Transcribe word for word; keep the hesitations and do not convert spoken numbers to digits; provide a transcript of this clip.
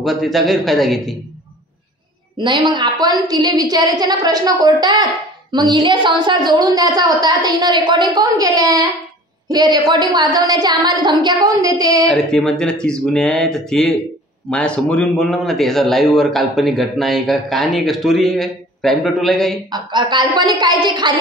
उगा त्याचा गैरफायदा घेते. नाही, मग आपण तिले विचारायचे ना प्रश्न कोर्टात. मग इले संसार जोडून द्यायचा होता तर हिनं रेकॉर्डिंग कोण केले? हे रेकॉर्डिंग वाजवण्याचे आम्हाला धमक्या कोण देते? अरे ते म्हणते ना तीस गुन्हे आहे, तर ते माझ्यासमोर येऊन बोलणं म्हणा. ते असं लाईव्हवर काल्पनिक घटना आहे का, कहाणी आहे का, स्टोरी आहे का, क्राईम पेट्रोल आहे का हे? अ- काल्पनिक कायची खाली.